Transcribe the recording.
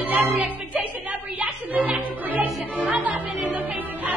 Every expectation, every action, an act of creation. I'm laughing in the face of.